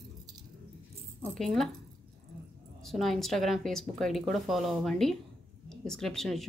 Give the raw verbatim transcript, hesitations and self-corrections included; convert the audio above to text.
ఓకేங்களా? So నా Instagram, Facebook ID కూడా follow అవ్వండి, డిస్క్రిప్షన్.